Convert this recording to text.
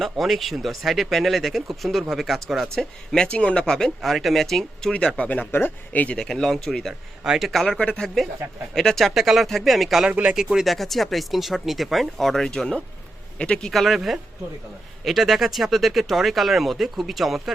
অনেক সুন্দর। সাইডের প্যানেলে দেখেন খুব সুন্দরভাবে কাজ করা আছে। ম্যাচিং ওড়না পাবেন আর একটা ম্যাচিং চুড়িদার পাবেন আপনারা। এই যে দেখেন লং চুড়িদার। আর এটা কালার কয়টা থাকবে? এটা চারটা কালার থাকবে। আমি কালারগুলো এক এক করে দেখাচ্ছি, আপনারা স্ক্রিনশট নিতে পারেন অর্ডারের জন্য। এটা কি কালারে ভাই? এটা দেখাচ্ছি আপনাদেরকে টরে কালারের মধ্যে, খুবই চমৎকার।